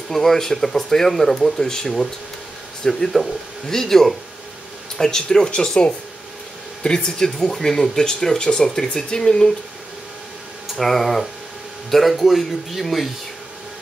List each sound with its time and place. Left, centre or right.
0.1 s speech: centre
7.1 s speech: centre
10.8 s speech: centre